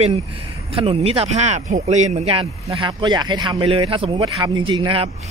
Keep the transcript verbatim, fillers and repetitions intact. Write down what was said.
เป็นถนนมิตรภาพหกเลนเหมือนกันนะครับ ก็อยากให้ทำไปเลย ถ้าสมมุติว่าทำจริง ๆนะครับ